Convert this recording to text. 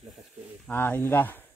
Nah, inilah.